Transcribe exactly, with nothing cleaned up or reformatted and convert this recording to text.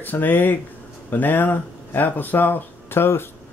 An egg, banana, applesauce, toast.